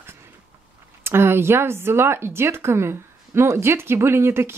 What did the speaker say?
Я взяла и детками, но детки были не такие.